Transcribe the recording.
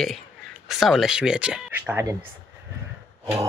Saulė šviečia. Šeštadienis. O.